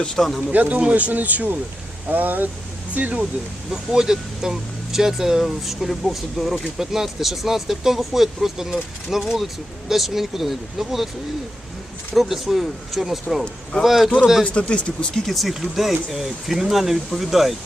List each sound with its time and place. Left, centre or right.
0.0 s speech: centre
0.5 s speech: right
3.7 s speech: centre
12.1 s speech: centre
14.4 s speech: left
15.3 s speech: centre